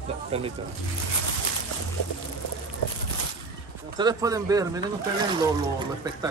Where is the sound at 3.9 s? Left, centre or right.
Centre.